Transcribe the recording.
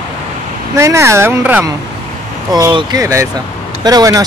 No hay nada, un ramo. ¿O qué era eso? Pero bueno,